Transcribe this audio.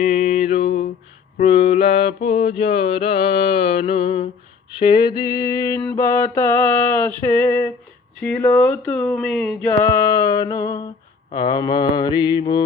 প্রলাপ জড়ানো সেদিন বাতাসে ছিল তুমি জানো আমারই।